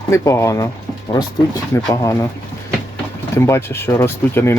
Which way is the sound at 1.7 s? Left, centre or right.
Centre.